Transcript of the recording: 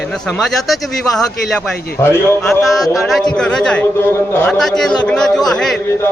समाजातच विवाह केला पाहिजे. आता काळाची गरज आहे. आताचे लग्न जो आहे.